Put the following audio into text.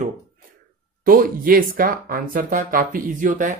तो ये इसका आंसर था, काफी इजी होता है।